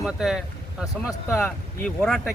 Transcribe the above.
ಮತ್ತು ಸಮಸ್ತ ಈ ಹೋರಾಟ.